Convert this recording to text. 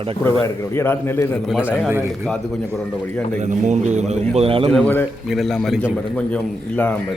குறைவாக இருக்கிறபடியே ராத்திரி நிலையில் அந்த மழை, ஆனால் காற்று கொஞ்சம் குறைந்தபடியாக அந்த 3 9 நாளும் மீனெல்லாம் கொஞ்சம் வரும், கொஞ்சம் இல்லாமல்.